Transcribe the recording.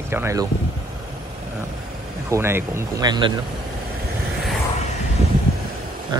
Chỗ này luôn. Khu này cũng an ninh lắm.